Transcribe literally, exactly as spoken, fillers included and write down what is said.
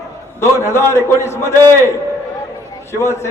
दोन हजार एकोणीस मध्ये शिवसेना.